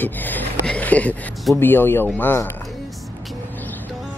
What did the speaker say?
What be on your mind?